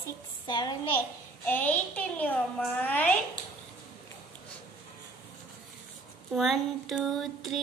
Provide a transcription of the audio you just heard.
6, 7, 8. 8 in your mind. 1, 2, 3.